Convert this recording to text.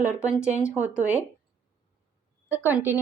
Colour पण change होतोय. तर कंटिन्यू.